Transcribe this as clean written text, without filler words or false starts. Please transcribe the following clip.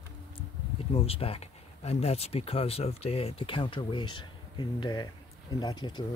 It moves back, and that's because of the counterweight in that little.